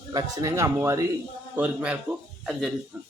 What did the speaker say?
లక్షణంగా అమ్మవారి కోరిక మేరకు అది జరుగుతుంది.